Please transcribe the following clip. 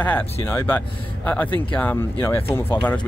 Perhaps, you know, but I think, you know, our former 500s,